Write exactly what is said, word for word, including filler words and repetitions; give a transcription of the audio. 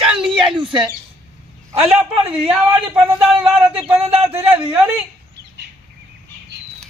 લઈ આલ્યું છે. અલ્યા, પણ વિયાવાની પંદર દાડની વાર હતી, પંદર દાડ થઈ રહ્યા વિયાણી.